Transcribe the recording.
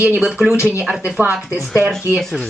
Є ніби включені артефакти, стерті.